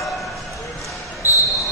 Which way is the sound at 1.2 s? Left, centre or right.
Right.